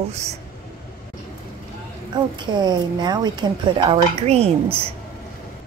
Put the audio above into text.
Okay, now we can put our greens.